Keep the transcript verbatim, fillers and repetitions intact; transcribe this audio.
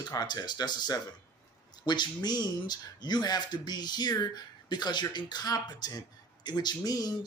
Contest. That's a seven. Which means you have to be here because you're incompetent, which means